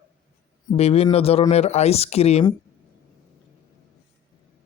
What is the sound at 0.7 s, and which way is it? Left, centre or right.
Speech, left.